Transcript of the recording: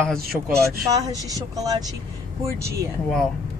Barras de chocolate. Barras de chocolate por dia. Uau.